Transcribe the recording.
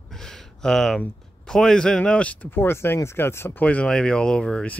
Poison, no, the poor thing's got some poison ivy all over her. You see